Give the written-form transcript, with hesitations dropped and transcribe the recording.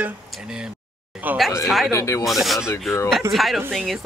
And then that title. Then they want another girl. That title thing is.